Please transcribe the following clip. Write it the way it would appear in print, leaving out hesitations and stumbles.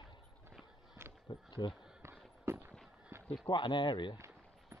But it's quite an area.